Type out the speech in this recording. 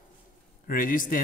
Resistance.